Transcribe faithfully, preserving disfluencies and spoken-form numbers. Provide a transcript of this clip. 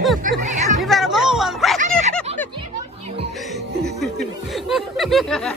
You better move.